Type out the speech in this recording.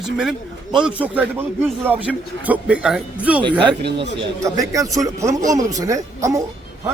Benim balık çok güzeldi. Balık 100 lira abicim. Çok yani güzel oluyor. Beklentiniz nasıl yani? Tabii beklenti şöyle, palamut olmadı bu sene ama.